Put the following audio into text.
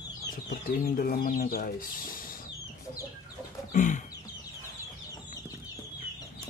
Seperti ini dalamannya guys.